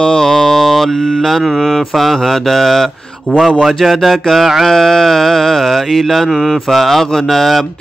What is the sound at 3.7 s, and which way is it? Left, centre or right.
Speech, centre.